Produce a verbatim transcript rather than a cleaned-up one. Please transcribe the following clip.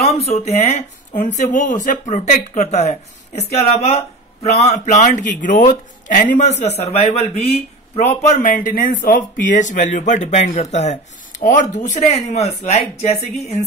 Germs होते हैं उनसे वो उसे प्रोटेक्ट करता है। इसके अलावा प्लांट की ग्रोथ, एनिमल्स का सर्वाइवल भी proper maintenance of P H value पर डिपेंड करता है। और दूसरे एनिमल्स लाइक जैसे कि।